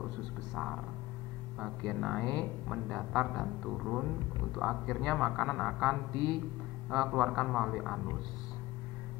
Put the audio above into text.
Usus besar. Bagian naik, mendatar, dan turun. Untuk akhirnya makanan akan dikeluarkan melalui anus.